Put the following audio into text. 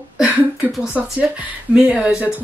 Que pour sortir, mais je la trouve.